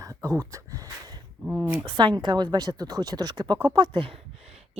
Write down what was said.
Good. Санька, ось бачите, тут хоче трошки покопати.